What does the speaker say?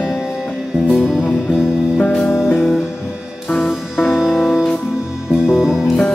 (no speech)